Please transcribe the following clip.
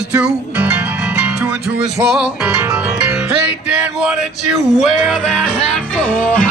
Two, two and two is four. Hey, Dan, what did you wear that hat for?